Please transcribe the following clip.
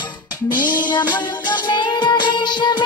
मेरा मुल्क मेरा देश।